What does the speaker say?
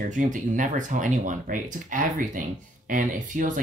Your dreams that you never tell anyone, right? It took everything. And it feels like